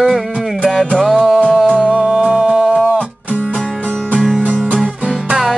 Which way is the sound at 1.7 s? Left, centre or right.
Centre.